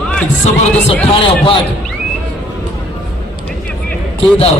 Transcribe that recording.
एक जबरदस्त ठाण्या वाघ केदार.